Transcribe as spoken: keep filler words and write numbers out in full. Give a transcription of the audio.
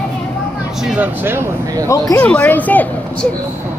Cheese on sandwich. Okay, where is it?